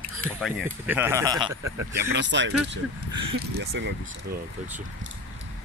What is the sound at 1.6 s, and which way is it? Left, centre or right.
Speech, right.